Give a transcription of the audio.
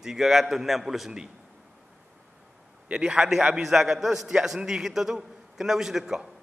360 sendi. Jadi hadis Abi Dzar kata setiap sendi kita tu kena beri sedekah.